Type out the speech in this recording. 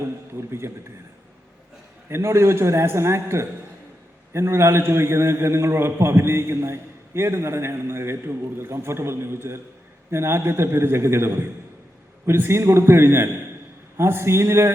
തോൽപ്പിക്കാൻ പറ്റുകയില്ല. എന്നോട് ചോദിച്ചവർ, as an actor, എന്നോടൊരാൾ ചോദിക്കുക, നിങ്ങൾക്ക് നിങ്ങളോടൊപ്പം അഭിനയിക്കുന്ന ഏത് നടനാണെന്ന് ഏറ്റവും കൂടുതൽ കംഫർട്ടബിൾ എന്ന് ചോദിച്ചാൽ ഞാൻ ആദ്യത്തെ പേര് ജഗതിയുടെ പറയും. ഒരു സീൻ കൊടുത്തു കഴിഞ്ഞാൽ ആ സീനിൽ.